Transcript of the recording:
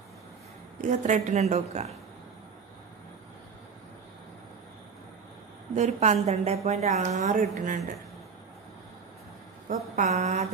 ഇത് എത്ര കിട്ടുന്നുണ്ട് നോക്കുക. ഇതൊരു 12.6 കിട്ടുന്നുണ്ട്. അപ്പോൾ പാദ